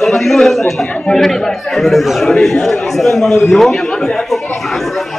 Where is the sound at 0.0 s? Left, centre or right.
Centre.